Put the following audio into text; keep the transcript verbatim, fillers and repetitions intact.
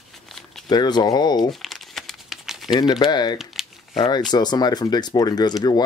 There's a hole in the bag. All right, so somebody from Dick's Sporting Goods, if you're watching,